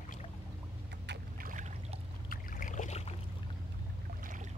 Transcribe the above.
(no speech)